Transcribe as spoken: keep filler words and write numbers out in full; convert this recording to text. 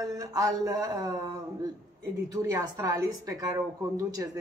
Al uh, editurii Astralis, pe care o conduceți.